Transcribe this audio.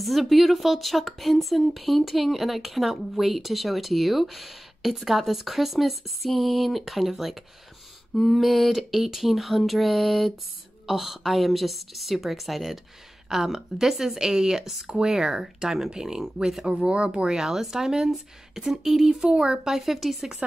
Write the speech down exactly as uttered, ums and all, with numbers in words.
This is a beautiful Chuck Pinson painting, and I cannot wait to show it to you. It's got this Christmas scene, kind of like mid eighteen hundreds. Oh, I am just super excited. Um, this is a square diamond painting with Aurora Borealis diamonds. It's an eighty-four by fifty-six.